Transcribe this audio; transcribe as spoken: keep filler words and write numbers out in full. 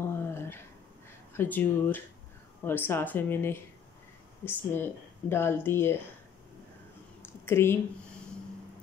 और खजूर, और साथ में मैंने इसमें डाल दी है क्रीम।